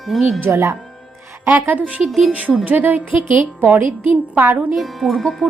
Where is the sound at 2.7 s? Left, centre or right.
Right.